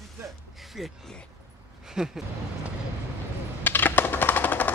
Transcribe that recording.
Świetnie.